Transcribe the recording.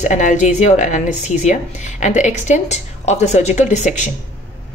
Analgesia or anesthesia, and the extent of the surgical dissection.